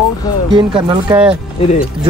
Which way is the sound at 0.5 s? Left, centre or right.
Centre.